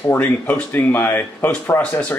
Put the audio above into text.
Exporting, posting my post-processor.